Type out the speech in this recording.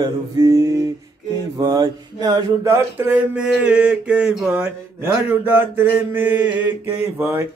Quero ver quem vai me ajudar a tremer, quem vai me ajudar a tremer, quem vai.